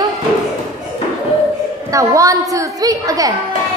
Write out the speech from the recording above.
Now 1, 2, 3, again.